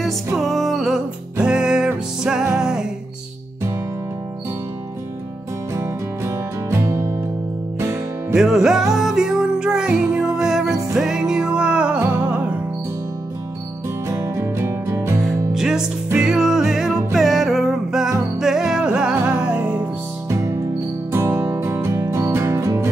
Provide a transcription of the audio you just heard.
Is full of parasites. They'll love you and drain you of everything you are, just to feel a little better about their lives.